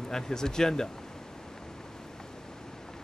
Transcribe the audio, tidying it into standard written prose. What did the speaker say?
And his agenda.